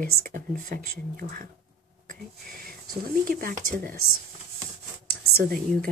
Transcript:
Risk of infection you'll have. Okay, so let me get back to this so that you guys.